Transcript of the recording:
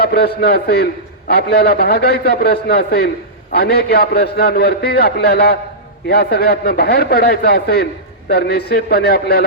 प्रश्न असेल, आपल्याला महागाईचा प्रश्न असेल, अनेक या प्रश्नांवरती आपल्याला ह्या सगळ्यातनं बाहेर पडायचं असेल तर निश्चितपणे आपल्याला.